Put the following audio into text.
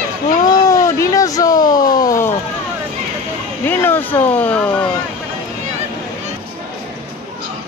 Oh, dinosaur. Dinosaur.